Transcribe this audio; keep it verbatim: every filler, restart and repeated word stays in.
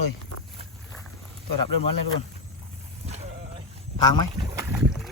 ตัวดับเริ่มร้อนเลยทุกคน พังไหม